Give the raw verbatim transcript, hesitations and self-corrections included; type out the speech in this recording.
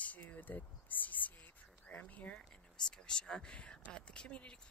To the C C A program here in Nova Scotia at the community.